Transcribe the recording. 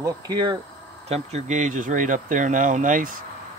Look here, temperature gauge is right up there now, nice.